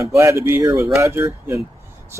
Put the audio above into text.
I'm glad to be here with Roger and